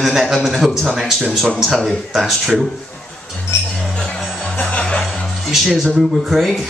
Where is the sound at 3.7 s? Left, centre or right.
Centre.